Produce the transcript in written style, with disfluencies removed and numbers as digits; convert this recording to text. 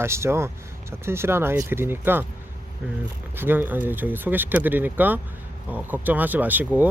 아시죠? 자, 튼실한 아이들이니까 구경 아니 저기 소개시켜 드리니까 걱정하지 마시고.